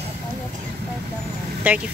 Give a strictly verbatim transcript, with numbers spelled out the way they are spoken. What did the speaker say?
thirty.